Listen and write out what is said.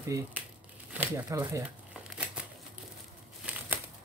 Tapi masih ada lah ya.